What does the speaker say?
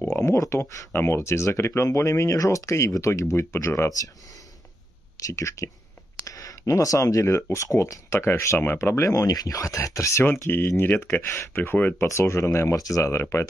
По аморту. Аморт здесь закреплен более-менее жестко и в итоге будет поджирать все кишки. Ну, на самом деле, у Скотт такая же самая проблема, у них не хватает торсионки и нередко приходят подсожранные амортизаторы. Поэтому